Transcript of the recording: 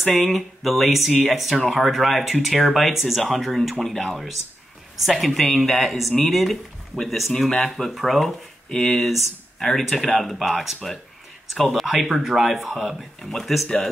Thing, the LaCie external hard drive, 2 terabytes, is $120. Second thing that is needed with this new MacBook Pro is, I already took it out of the box, but it's called the Hyperdrive Hub. And what this does